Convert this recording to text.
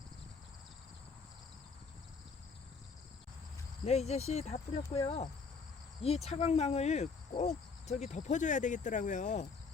네, 이제 씨 다 뿌렸고요. 이 차광망을 꼭 저기 덮어줘야 되겠더라고요.